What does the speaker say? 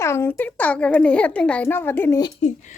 ตองติ๊กตอกกันวันนี้เฮ็ดจังไดเนาะบัดทีนี้